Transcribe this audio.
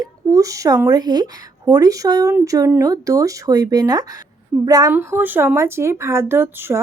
কুশ সংগ্রহে হরিশয়ন জন্য দোষ হইবে না। ব্রাহ্ম সমাজে ভাদ্রোৎসব।